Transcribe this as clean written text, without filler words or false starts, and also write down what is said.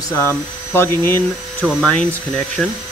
Plugging in to a mains connection.